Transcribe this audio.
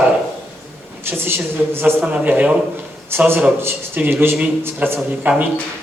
Wszyscy się zastanawiają, co zrobić z tymi ludźmi, z pracownikami.